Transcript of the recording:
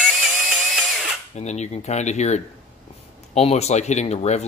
And then you can kind of hear it almost like hitting the rev